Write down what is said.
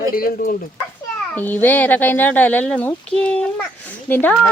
ഈ വേരൊക്കെ അതിന്റെ ഇടയിലല്ലേ നോക്കിയേ ഇതിന്റെ.